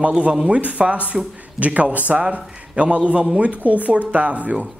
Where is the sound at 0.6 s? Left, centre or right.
Right.